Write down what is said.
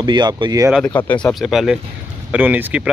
अभी आपको ये वाला दिखाते हैं सबसे पहले। हारून, इसकी।